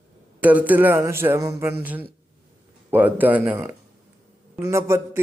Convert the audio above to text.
ഇത്തരത്തിലാണ് ക്ഷേമ പെൻഷൻ വാഗ്ദാനങ്ങൾ. പറ്റി.